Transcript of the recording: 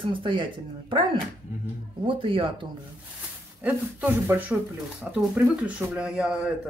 Самостоятельно. Правильно? Угу. Вот и я о том же. Это тоже большой плюс. А то вы привыкли, что, бля, я это.